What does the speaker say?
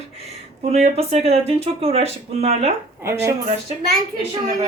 Bunu yapasıya kadar dün çok uğraştık bunlarla. Akşam uğraştık. Ben Eşimle.